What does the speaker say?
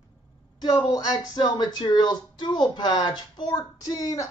Double XL materials, dual patch, 14